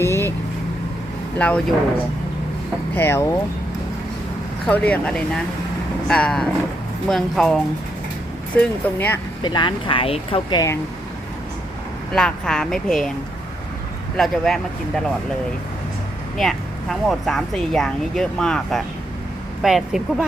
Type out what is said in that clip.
นี้ เราอยู่ แถว เขาเรียกอะไรนะ เมืองทอง ซึ่งตรงเนี้ยเป็นร้านขายข้าวแกง ราคาไม่แพง เราจะแวะมากินตลอดเลย เนี่ย ทั้งหมด3-4อย่างนี้เยอะมากอะ่ะ80กว่าบาท